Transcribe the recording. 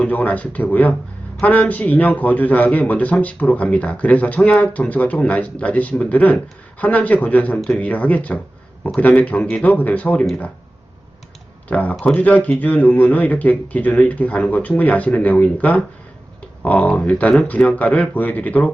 기본적으로 아실 테고요. 하남시 2년 거주자에게 먼저 30% 갑니다. 그래서 청약 점수가 조금 낮으신 분들은 하남시에 거주하는 사람도 유리하겠죠. 그 다음에 경기도, 그 다음에 서울입니다. 자, 거주자 기준 의무는 이렇게, 기준은 이렇게 가는 거 충분히 아시는 내용이니까, 일단은 분양가를 보여드리도록.